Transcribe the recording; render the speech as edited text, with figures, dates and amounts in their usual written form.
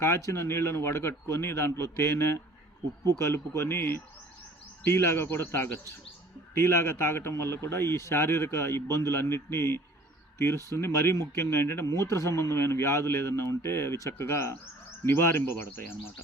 కాచిన నీళ్లను వడగట్టుకొని దాంట్లో తేనె, ఉప్పు కలుపుకొని టీలాగా కూడా తాగొచ్చు. టీలాగా తాగటం వల్ల కూడా ఈ శారీరక ఇబ్బందులన్నింటినీ తీరుస్తుంది. మరీ ముఖ్యంగా ఏంటంటే మూత్ర సంబంధమైన వ్యాధులు ఏదన్నా ఉంటే అవి చక్కగా నివారింపబడతాయి అన్నమాట.